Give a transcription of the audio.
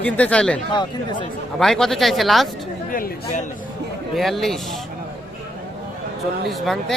কিনতে চাইলেন? হ্যাঁ, কিনতে চাইছি। আর ভাই কত চাইছে লাস্ট? 42। 40 ভাঙতে।